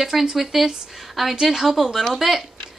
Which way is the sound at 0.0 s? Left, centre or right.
Centre.